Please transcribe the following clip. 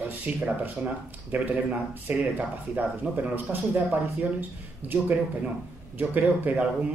Sí que la persona debe tener una serie de capacidades, ¿no? Pero en los casos de apariciones yo creo que no. Yo creo que de algún